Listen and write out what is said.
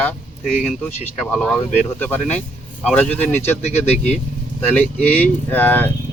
থেকে কিন্তু শীষটা ভালোভাবে বের হতে পারে নাই। আমরা যদি নিচের দিকে দেখি তাহলে এই